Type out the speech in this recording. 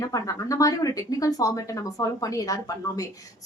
பண்றாங்க, அந்த மாதிரி ஒரு டெக்னிக்கல் ஃபார்மேட்டை நம்ம ஃபாலோ பண்ணி ஏதாவது பண்ணலாமே.